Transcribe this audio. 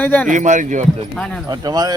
એ મારી જવાબદારી. તમારે.